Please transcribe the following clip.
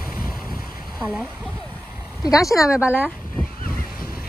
ဘာလဲဒီကားရှင်နာမည်ဘာလဲ။